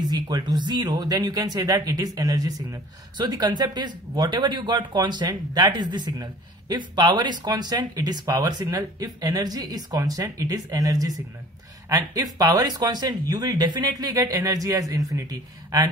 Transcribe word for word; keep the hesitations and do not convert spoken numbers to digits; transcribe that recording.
Is equal to zero, then you can say that it is energy signal. So the concept is, whatever you got constant, that is the signal. If power is constant, it is power signal. If energy is constant, it is energy signal. And if power is constant, you will definitely get energy as infinity. And